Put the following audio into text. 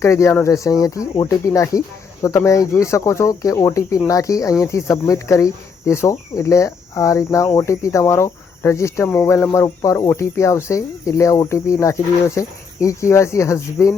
કરી દેવાનો રહેશે અહીંયાથી ઓટીપી નાખી. તો તમે અહીં જોઈ શકો છો કે ઓટીપી નાખી અહીંયાથી સબમિટ કરી દેશો એટલે આ રીતના ઓટીપી તમારો register mobile number ઉપર ઓટીપી આવશે, એટલે આ ઓટીપી નાખી દીધો છે. eKYC has been.